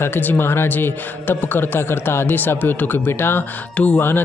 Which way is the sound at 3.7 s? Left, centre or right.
Centre.